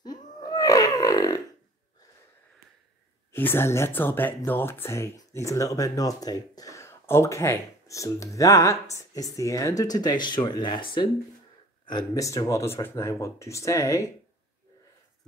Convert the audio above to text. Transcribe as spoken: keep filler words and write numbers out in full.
He's a little bit naughty. He's a little bit naughty. Okay, so that is the end of today's short lesson. And Mister Waddlesworth and I want to say,